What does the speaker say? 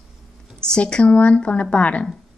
Second one from the bottom.